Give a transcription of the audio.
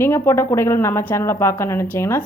நீங்கள் போட்ட கூடைகள் நம்ம சேனலில் பார்க்க நினச்சிங்கன்னா.